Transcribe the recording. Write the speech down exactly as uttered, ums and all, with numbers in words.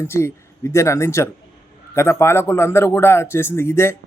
విద్యను అందించరు. గత పాలకులు అందరూ కూడా చేసింది ఇదే.